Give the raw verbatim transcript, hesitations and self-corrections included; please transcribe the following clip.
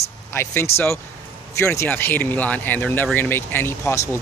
I think so. Fiorentina have hated Milan, and they're never gonna make any possible